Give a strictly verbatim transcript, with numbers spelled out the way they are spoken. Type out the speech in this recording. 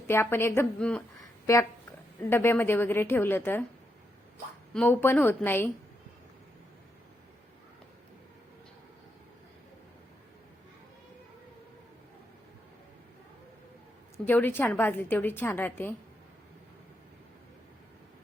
ते आपण एकदम पॅक डब्यामध्ये वगैरे ठेवलं तर मऊ पण होत नाही. जेवढी छान भाजली तेवढी छान राहते.